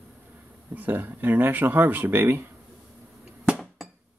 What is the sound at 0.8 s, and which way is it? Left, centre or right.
Speech, right.